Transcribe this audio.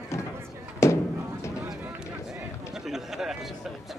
Let's do that.